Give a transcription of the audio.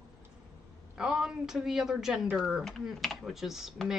On to the other gender, which is male.